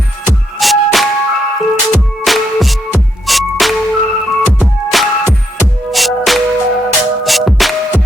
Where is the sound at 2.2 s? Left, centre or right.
Centre.